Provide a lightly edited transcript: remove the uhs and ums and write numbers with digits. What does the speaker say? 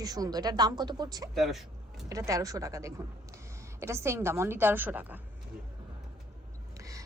সুন্দর। এটার দাম কত পড়ছে? 1300। এটা 1300 টাকা। দেখুন, এটা সেম দাম, অনলি 1300 টাকা।